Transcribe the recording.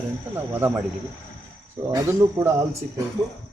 ಅಂತ ನಾವು ವಾದ ಮಾಡಿದ್ದೀವಿ. ಸೊ ಅದನ್ನು ಕೂಡ ಆಲಿಸಿ ಕೋರ್ಟು.